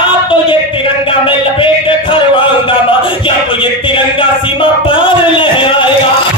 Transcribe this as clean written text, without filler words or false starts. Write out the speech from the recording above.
तो ये तिरंगा मैं लपेट के घर आऊंगा माँ, या तो ये तिरंगा सीमा पार लहराएगा।